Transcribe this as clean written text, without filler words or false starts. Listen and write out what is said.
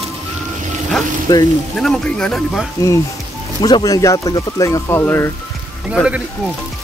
Ha? Terno. Na naman kay nga na, di ba? Mo siya po yung yata dapat lang nga color. Nga gani ko.